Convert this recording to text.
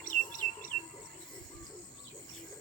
(no speech)